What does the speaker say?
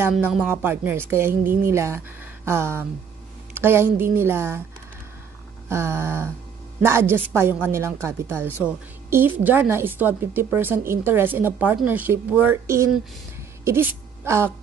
Ng mga partners, kaya hindi nila na-adjust pa yung kanilang capital. So, if Jana is to have 50% interest in a partnership wherein it is